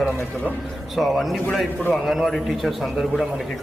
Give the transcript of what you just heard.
అవుతుందో, సో అవన్నీ కూడా ఇప్పుడు అంగన్వాడీ టీచర్స్ అందరూ కూడా మనకి.